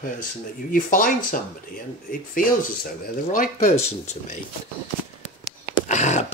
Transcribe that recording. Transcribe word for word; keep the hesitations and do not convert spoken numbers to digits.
Person that you, you find somebody and it feels as though they're the right person to me. Uh,